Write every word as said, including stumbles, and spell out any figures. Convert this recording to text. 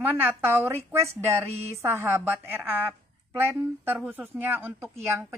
Atau request dari sahabat R A Plant, terkhususnya untuk yang